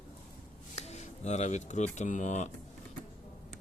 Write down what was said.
Зараз відкрутимо.